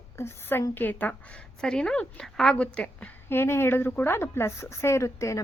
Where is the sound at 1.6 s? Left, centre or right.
Centre.